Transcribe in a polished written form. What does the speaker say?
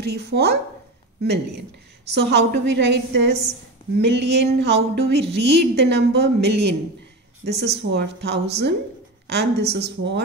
3 for million. So how do we write this? Million. How do we read the number million? This is for thousand and this is for